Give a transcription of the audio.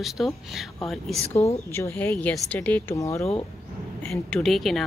दोस्तों। और इसको जो है yesterday, tomorrow and today के नाम।